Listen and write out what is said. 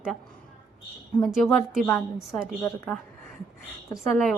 म्हणजे वरती बांधून, सॉरी बरं का. तर चला.